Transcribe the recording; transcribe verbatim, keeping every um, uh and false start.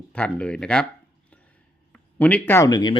ท่านเลยนะครับ วันนี้ เก้าหนึ่งเห็นไหม